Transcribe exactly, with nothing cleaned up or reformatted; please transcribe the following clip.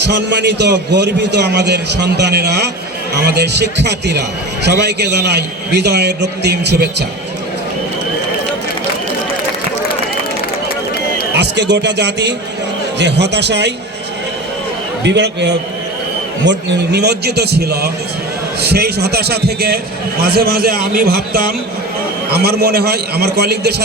সম্মানিত, গর্বিত আমাদের সন্তানেরা, আমাদের শিক্ষার্থীরা, সবাইকে জানাই বিজয়ের রক্তিম শুভেচ্ছা। আজকে গোটা জাতি যে হতাশায় নিমজ্জিত ছিল, সেই হতাশা থেকে মাঝে মাঝে আমি ভাবতাম, আমার মনে হয় আমার কলিগদের সাথে।